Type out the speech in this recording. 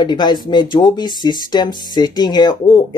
Device में जो भी सिस्टम सेटिंग है वो।